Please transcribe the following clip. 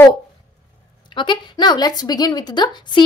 Okay, now let's begin with the